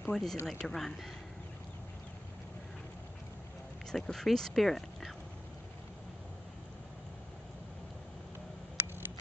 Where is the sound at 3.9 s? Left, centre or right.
Centre.